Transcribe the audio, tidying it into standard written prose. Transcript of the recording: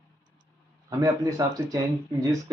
हमें अपने हिसाब से चेंजेस।